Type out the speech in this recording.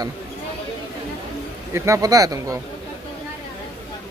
इतना पता है तुमको?